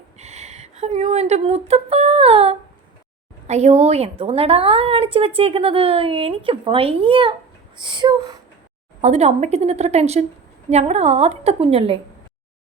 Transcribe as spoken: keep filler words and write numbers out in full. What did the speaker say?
അയ്യോ എന്റെ മുത്തപ്പ, അയ്യോ എന്തോന്നടാ കാണിച്ചു വെച്ചേക്കുന്നത്, എനിക്ക് വയ്യ. ശ്ശോ. അതിന്റെ അമ്മയ്ക്ക് ഇതിന് എത്ര ടെൻഷൻ? ഞങ്ങളുടെ ആദ്യത്തെ കുഞ്ഞല്ലേ.